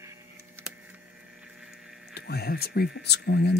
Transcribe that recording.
Do I have 3 volts going in?